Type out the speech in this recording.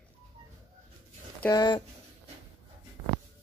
Так.